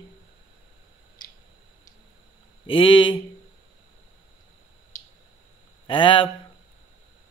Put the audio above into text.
E, F.